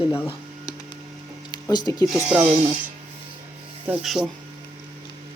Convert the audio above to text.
Ось такі то справи у нас. Так що.